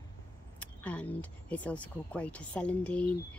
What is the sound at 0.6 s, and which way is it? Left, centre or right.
Speech, centre.